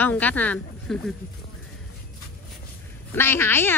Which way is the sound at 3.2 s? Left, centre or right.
Centre.